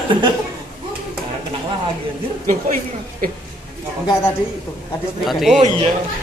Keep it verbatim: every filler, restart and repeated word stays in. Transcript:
Sekarang kena lagi anjir. Loh kok ini? Eh, Enggak tadi itu, tadi Tadi. Oh iya.